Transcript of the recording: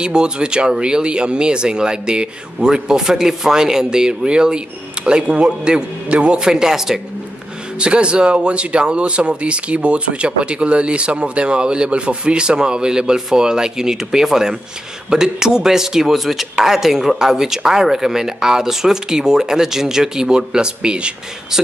Keyboards which are really amazing, like they work perfectly fine and they really like work, they work fantastic. So guys, once you download some of these keyboards, which are particularly, some of them are available for free, some are available for like you need to pay for them. But the two best keyboards which I think, which I recommend, are the Swift keyboard and the Ginger keyboard plus page. So